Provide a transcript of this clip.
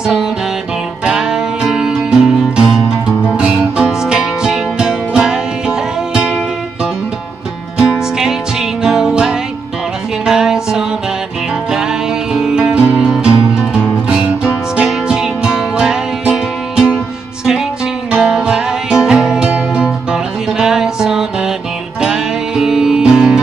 On a new day. Skating away, hey. Skating away on a thin ice on a new day. Skating away, hey, on a thin ice on a new day.